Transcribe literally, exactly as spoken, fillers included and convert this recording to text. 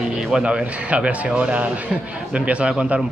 Y bueno, a ver, a ver si ahora lo empiezan a contar un